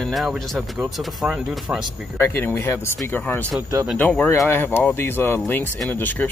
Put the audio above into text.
And now we just have to go to the front and do the front speaker bracket, and we have the speaker harness hooked up. And don't worry, I have all these links in the description.